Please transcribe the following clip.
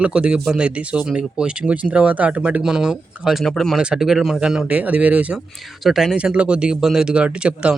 కొద్దిగా ఇబ్బంది అవుద్ది. సో మీకు పోస్టింగ్ వచ్చిన తర్వాత ఆటోమేటిక్గా మనం కావాల్సినప్పుడు మనకి సర్టిఫికేట్ మనకన్నా ఉంటాయి, అది వేరే విషయం. సో ట్రైనింగ్ సెంటర్లో కొద్దిగా ఇబ్బంది అవుతుంది కాబట్టి చెప్తా.